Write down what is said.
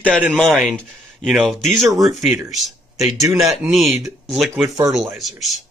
That in mind, you know, these are root feeders. They do not need liquid fertilizers.